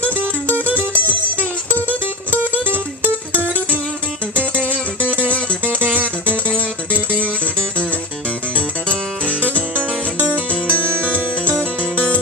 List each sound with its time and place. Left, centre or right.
0.2 s music: right
2.5 s music: right
5.9 s music: right
6.9 s music: left
9.4 s music: right